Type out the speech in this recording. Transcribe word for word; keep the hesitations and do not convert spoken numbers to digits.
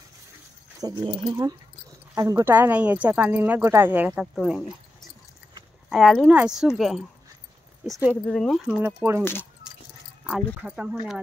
चलिए यही हम अभी गोटाया नहीं है, चार पाँच दिन में गोटा जाएगा तब तोड़ेंगे। आलू ना सूख गए हैं, इसको एक दो दिन में हम लोग कोड़ेंगे। आलू ख़त्म होने वाला।